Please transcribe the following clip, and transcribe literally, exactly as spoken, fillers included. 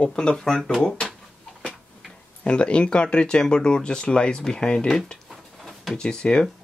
Open the front door, and the ink cartridge chamber door just lies behind it, which is here.